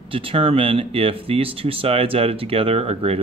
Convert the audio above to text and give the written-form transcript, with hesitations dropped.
Determine if these two sides added together are greater